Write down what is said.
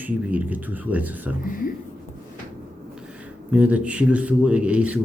GB 이렇게 두 수가 있었어. 여기다 G를 쓰고 여기 A 쓰고.